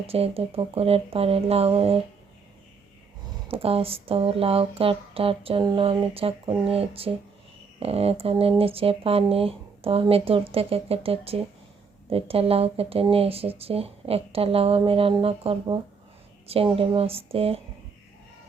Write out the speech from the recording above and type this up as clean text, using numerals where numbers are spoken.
যেহেতু পুকুরের পাড়ে লাউয়ের গাছ, তো লাউ কাটার জন্য আমি চাকু নিয়েছি। এখানে নিচে পানি, তো আমি দূর থেকে কেটেছি। দুইটা লাউ কেটে নিয়ে এসেছি। একটা লাউ আমি রান্না করব চিংড়ি মাছ দিয়ে।